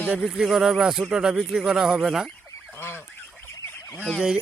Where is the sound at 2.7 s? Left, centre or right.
Left.